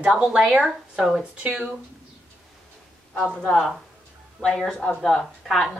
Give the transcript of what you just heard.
Double layer, so it's two of the layers of the cotton.